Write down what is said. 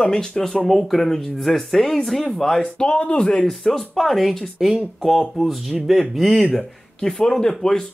Transformou o crânio de 16 rivais, todos eles seus parentes, em copos de bebida, que foram depois